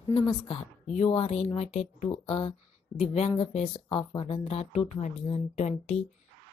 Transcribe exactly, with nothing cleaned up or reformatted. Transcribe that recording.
Namaskar. You are invited to a Divyang Fest of Vadodara two thousand twenty.